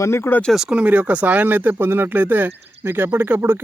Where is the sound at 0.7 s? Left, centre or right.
Centre.